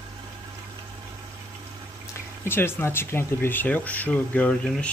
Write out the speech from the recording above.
İçerisinde açık renkli bir şey yok. Şu gördüğünüz